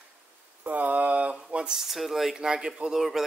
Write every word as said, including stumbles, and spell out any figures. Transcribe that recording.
Uh, wants to like not get pulled over by the